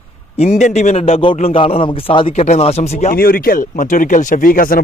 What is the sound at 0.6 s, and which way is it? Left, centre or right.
Speech, left.